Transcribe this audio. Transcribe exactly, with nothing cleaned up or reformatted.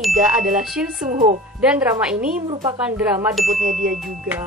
Tiga adalah Shin Sung Ho, dan drama ini merupakan drama debutnya dia juga.